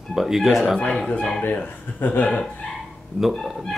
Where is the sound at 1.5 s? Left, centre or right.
Left.